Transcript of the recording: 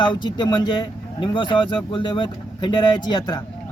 औचित्य म्हणजे निमगाव सावाचं कुलदैवत खंडेरायाची यात्रा.